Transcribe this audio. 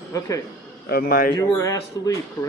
Okay. My You were asked to leave, correct?